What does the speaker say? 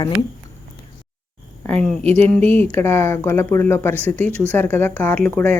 అని. అండ్ ఇదండి ఇక్కడ గొల్లపూడిలో పరిస్థితి. చూసారు కదా, కార్లు కూడా.